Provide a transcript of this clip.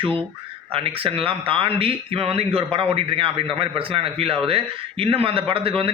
நிக்சன்லாம் தாண்டி இவன் வந்து இங்கே ஒரு படம் ஓட்டிகிட்டு இருக்கேன் அப்படின்ற மாதிரி பர்சனலாக எனக்கு ஃபீல் ஆகுது. இன்னும் அந்த படத்துக்கு வந்து.